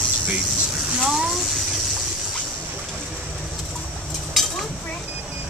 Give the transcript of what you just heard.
Spade and No. Footprint.